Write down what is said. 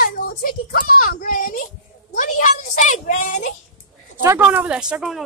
Little chicken, come on, Granny. What do you have to say, Granny? Start going over there. Start going over.